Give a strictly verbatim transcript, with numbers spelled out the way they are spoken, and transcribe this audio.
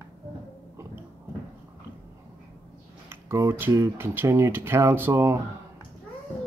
Go to continue to cancel.